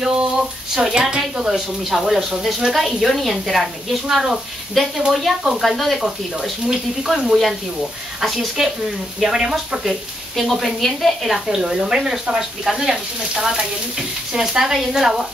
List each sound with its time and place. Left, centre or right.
0.0 s a sound: centre
0.9 s speech: centre
1.9 s speech: centre
4.8 s speech: centre
5.4 s speech: centre
5.7 s speech: centre
5.9 s speech: centre
10.4 s speech: centre